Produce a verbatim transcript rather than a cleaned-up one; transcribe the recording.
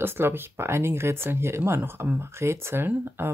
Ist, glaube ich, bei einigen Rätseln hier immer noch am Rätseln.